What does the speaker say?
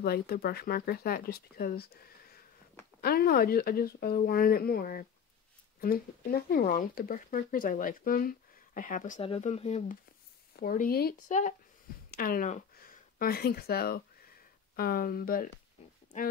Like the brush marker set just because, I don't know, I wanted it more. And there's nothing wrong with the brush markers, I like them. I have a set of them. I have 48 set? I don't know. I think so. But I